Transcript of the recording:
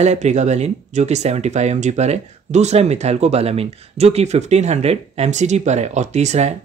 पहला है प्रेगाबालिन जो कि 75 mg पर है, दूसरा है मिथाइलकोबालामिन जो कि 1500 mcg पर है और तीसरा है